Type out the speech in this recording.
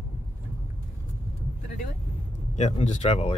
Did I do it? Yeah, and just drive all the way.